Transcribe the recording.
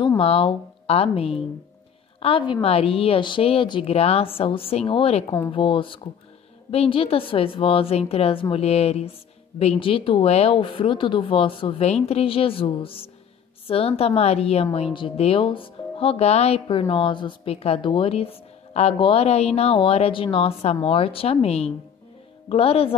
Do mal. Amém. Ave Maria, cheia de graça, o Senhor é convosco. Bendita sois vós entre as mulheres, bendito é o fruto do vosso ventre, Jesus. Santa Maria, Mãe de Deus, rogai por nós, os pecadores, agora e na hora de nossa morte. Amém. Glórias.